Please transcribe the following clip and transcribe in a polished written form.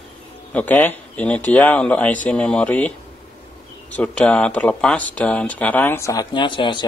Oke, ini dia untuk IC memori sudah terlepas dan sekarang saatnya saya